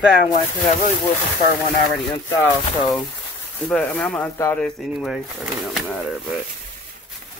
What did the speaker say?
Find one, because I really would prefer one already unthawed. So, but I mean, I'm gonna unthaw this anyway, so it really don't matter. But.